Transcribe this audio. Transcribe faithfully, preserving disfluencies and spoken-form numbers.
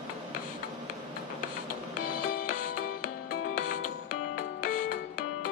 (no speech)